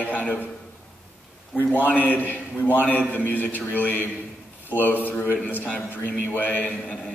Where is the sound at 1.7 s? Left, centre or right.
Left.